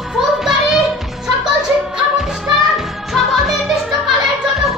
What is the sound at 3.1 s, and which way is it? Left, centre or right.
Music, centre.